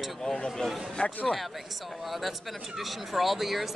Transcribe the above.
Excellent. Having. So that's been a tradition for all the years.